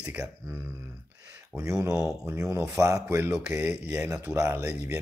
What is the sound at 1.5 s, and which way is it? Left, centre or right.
Speech, right.